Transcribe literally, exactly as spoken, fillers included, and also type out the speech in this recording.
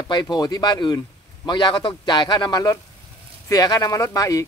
ไปโผล่ที่บ้านอื่น บางยาก็ต้องจ่ายค่าน้ำมันรถ เสียค่าน้ำมันรถมาอีก